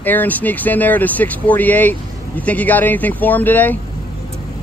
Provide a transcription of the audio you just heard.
Aaron sneaks in there to 648. You think you got anything for him today?